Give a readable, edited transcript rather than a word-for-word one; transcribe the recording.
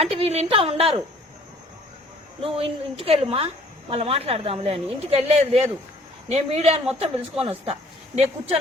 అంటే వీళ్ళు ఇంట్లో ఉండారు. నువ్వు ఇంటికి వెళ్ళుమా, మళ్ళీ మాట్లాడదాంలే అని. ఇంటికి వెళ్ళేది లేదు, నేను మీడియాని మొత్తం పిలుచుకొని వస్తా, నేను కూర్చొని.